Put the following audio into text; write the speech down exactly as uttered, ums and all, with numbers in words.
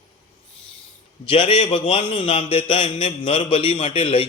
જ્યારે એ ભગવાનનું નામ દેતા એમને નરબલી માટે લઈ.